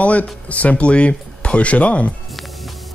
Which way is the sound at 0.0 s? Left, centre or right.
Left.